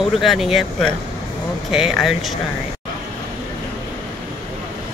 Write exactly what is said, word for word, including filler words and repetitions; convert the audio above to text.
Organic apple. Okay, I'll try.